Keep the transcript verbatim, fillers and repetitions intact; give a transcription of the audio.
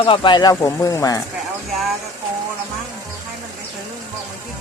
เข้าไปแล้วผมเพิ่งมา ไปเอายากระโกละมั้งให้มันไปซื้อบอกมันขี้